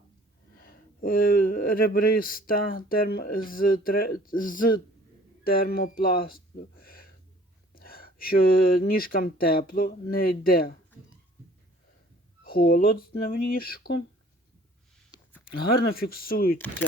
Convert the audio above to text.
Ребриста з термопласту, що ніжкам тепло, не йде холод в ніжку. Гарно фіксується.